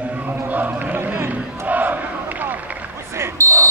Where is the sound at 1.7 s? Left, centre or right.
Right.